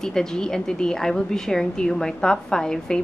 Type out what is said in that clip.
Tita G, and today I will be sharing to you my top 5 favorite